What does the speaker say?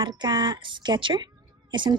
Marca Skechers. Es un